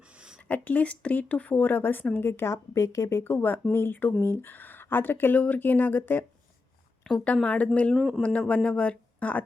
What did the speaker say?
At least 3 to 4 hours ನಮಗೆ gap ಬೇಕೇ ಬೇಕು meal to meal. ಆದರೆ ಕೆಲವ್ರಿಗೆ ಏನಾಗುತ್ತೆ, ಊಟ ಮಾಡಿದ್ಮೇಲೂ 1 ಅವರ್.